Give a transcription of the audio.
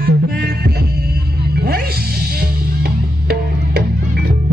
Mati. Hoish.